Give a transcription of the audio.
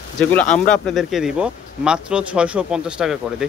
যেগুলো আমরা আপনাদেরকে দিব মাত্র 650 টাকা করে।